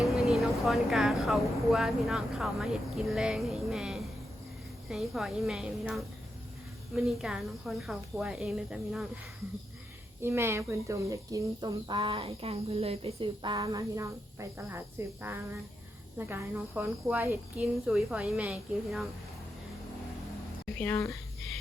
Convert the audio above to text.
มื้อนี้น้องคอนกะเข้าครัวพี่น้องเข้ามาเฮ็ดกินแรงให้แม่ ให้พ่ออีแม่พี่น้อง มื้อนี้กะน้องคอนเข้าครัวเองเลยจ้ะพี่น้อง อีแม่เพิ่นจมจะกินต้มปลาไอ้กลางเพิ่นเลยไปซื้อปลามาพี่น้องไปตลาดซื้อปลามา แล้วก็ให้น้องคอนครัวเฮ็ดกินสู่อีพ่ออีแม่กินพี่น้อง พี่น้อง